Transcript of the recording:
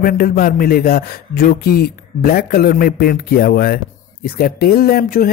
Handle bar मिलेगा जो कि ब्लैक कलर में पेंट किया हुआ है। इसका टेल लैंप जो है।